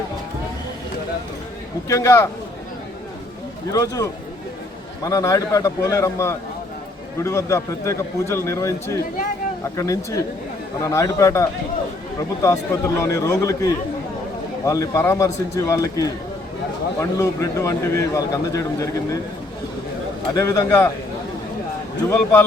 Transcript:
ముఖ్యంగా ఈరోజు మన నాయుడుపేట పోలేరమ్మ గుడి వద్ద ప్రత్యేక పూజలు నిర్వహించి అక్కడి నుంచి మన నాయుడుపేట ప్రభుత్వ ఆసుపత్రిలోని రోగులకి వాళ్ళని పరామర్శించి వాళ్ళకి పండ్లు, బ్రెడ్ వంటివి వాళ్ళకి అందజేయడం జరిగింది. అదేవిధంగా జువ్వలపాలెం.